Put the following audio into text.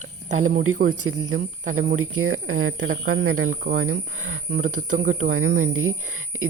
തലമുടി കൊഴിച്ചിലിനും തലമുടിക്ക് തിളക്കം നിലനിൽക്കുവാനും മൃദുത്വം കിട്ടുവാനും വേണ്ടി.